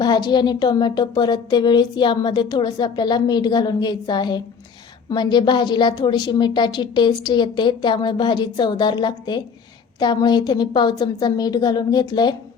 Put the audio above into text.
भाजी आणि टोमॅटो परतते वेळीच यामध्ये थोडंसं आपल्याला मीठ घालून घ्यायचं आहे, म्हणजे भाजीला थोडीशी मिठाची टेस्ट येते, त्यामुळे भाजी चवदार लागते. त्यामुळे इथे मी पाव चमचा मीठ घालून घेतलं आहे.